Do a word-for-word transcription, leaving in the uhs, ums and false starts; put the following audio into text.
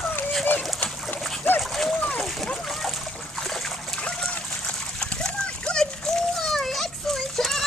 Come on, Indy. Good boy. Come on. Come on. Come on. Good boy. Excellent job.